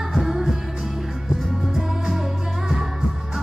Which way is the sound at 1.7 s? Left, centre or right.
Centre.